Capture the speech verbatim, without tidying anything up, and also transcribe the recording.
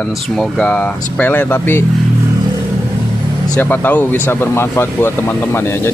Semoga sepele tapi siapa tahu bisa bermanfaat buat teman-teman ya. Jadi